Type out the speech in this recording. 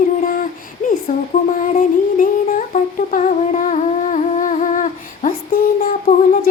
నీ సోకుమాడ నీదేనా పట్టు పావడా, వస్తే నా పూల.